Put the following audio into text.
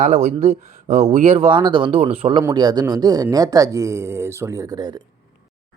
வந்து உயர்வானதை வந்து ஒன்று சொல்ல முடியாதுன்னு வந்து நேதாஜி சொல்லியிருக்கிறாரு.